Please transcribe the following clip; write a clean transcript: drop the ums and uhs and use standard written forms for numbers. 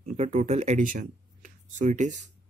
उनका total addition. So it is.